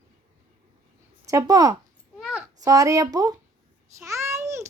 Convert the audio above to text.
చెప్పు. సారీ చెప్పు.